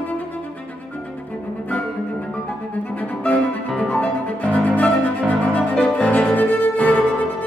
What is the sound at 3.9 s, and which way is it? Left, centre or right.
Music, left.